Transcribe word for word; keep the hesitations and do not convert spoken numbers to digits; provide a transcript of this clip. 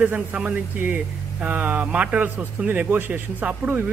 సంబంధించి మాట్లాడాల్సి వస్తుంది నెగోషియేషన్స్. అప్పుడు.